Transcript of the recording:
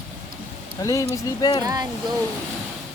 Hali, may sleeper. Yan, go.